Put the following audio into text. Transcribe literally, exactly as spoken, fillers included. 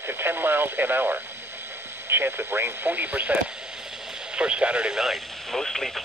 To ten miles an hour. Chance of rain forty percent. For Saturday night, mostly